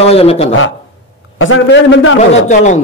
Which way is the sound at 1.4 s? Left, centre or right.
Left.